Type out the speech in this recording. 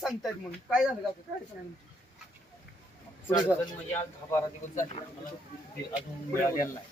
सांगतायत म्हणून काय झालं काका, काय अडचण आहे तुमची? अडचण म्हणजे आज 10-12 दिवस झाले, आम्हाला ते अजून मिळालेलं नाही.